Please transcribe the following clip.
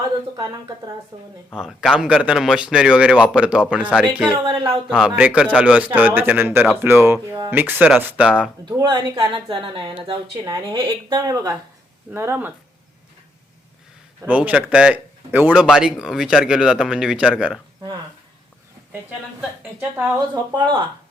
आवाजाचो कानांका त्रास होऊ नये. हा, काम करताना मशिनरी वगैरे वापरतो आपण सारखी. ब्रेकर वगैरे लावतो ना, हा, ब्रेकर चालू तर त्याचा असतं. त्याच्यानंतर आवाज खूप आपलं असतो किंवा मिक्सर असता. धूळ आणि कानात जाणार नाही ना, जाऊची नाही. आणि हे एकदम हे बघा, नरमच. बघू शकताय, एवढं बारीक विचार केलो जाता म्हणजे विचार करा. हा, त्याच्यानंतर ह्याच्यात हा हो झोपाळो.